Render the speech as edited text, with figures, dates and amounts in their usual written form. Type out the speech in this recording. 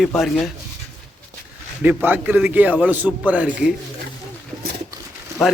பாருங்க, அப்படியே பார்க்குறதுக்கே அவ்வளோ சூப்பராக இருக்குது.